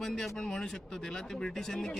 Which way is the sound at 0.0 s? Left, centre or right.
Centre.